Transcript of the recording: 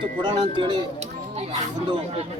ಕೊಡೋಣ ಅಂತೇಳಿ ಒಂದು.